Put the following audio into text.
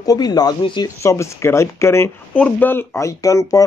को भी लाजमी से सब्सक्राइब करें और बेल आइकन पर।